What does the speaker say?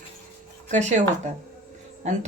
कसे होतात. आणि.